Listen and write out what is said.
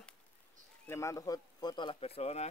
Le mando fotos a las personas.